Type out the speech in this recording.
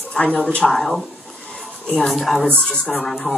I know the child, and I was just going to run home.